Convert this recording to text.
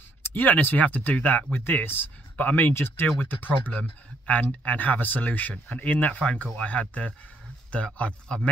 You don't necessarily have to do that with this, but I mean, just deal with the problem and have a solution. And in that phone call, I had I've